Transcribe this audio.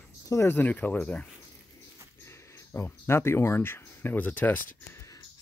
So there's the new color there. Oh, not the orange. It was a test.